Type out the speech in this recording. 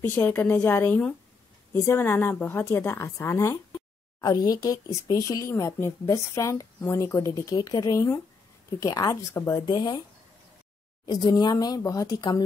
Share करने जा रही हूँ, जिसे बनाना बहुत ज़्यादा आसान है। और ये केक स्पेशली मैं अपने बेस्ट फ्रेंड मोनी को डेडिकेट कर रही हूँ, क्योंकि आज उसका बर्थडे है। इस दुनिया में बहुत ही कम।